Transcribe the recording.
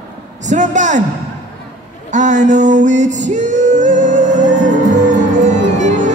Seremban. I know it's you.